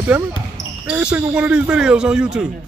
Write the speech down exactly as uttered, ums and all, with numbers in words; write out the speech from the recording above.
Damn it. Every single one of these videos on YouTube.